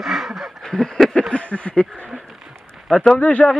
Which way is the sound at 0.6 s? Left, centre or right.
Centre.